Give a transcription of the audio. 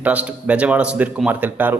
Trust Bezawada Sudheer Kumar తెలిపారు.